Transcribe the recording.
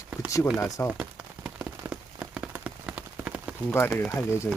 그치고 나서 분갈이를 할 예정입니다.